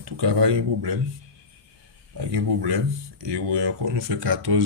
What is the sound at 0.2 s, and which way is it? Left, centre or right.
Speech, right.